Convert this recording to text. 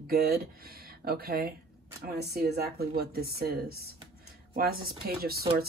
Good. Okay. I want to see exactly what this is. Why is this Page of Swords?